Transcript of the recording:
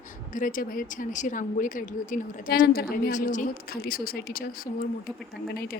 घराच्या बाहेर छान अशी रांगोळी काढली होती नवरात्र. त्यानंतर आम्ही आलो आहोत खाली सोसायटीच्या समोर मोठं पटांगण आहे. त्या.